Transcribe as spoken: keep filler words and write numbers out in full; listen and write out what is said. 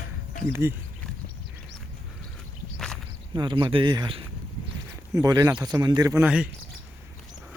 अगदी नर्मदे हर. भोलेनाथाचं मंदिर पण आहे.